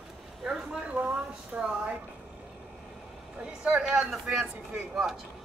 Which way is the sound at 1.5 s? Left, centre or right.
Right.